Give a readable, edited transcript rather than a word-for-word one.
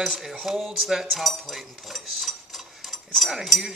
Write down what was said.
It holds that top plate in place. It's not a huge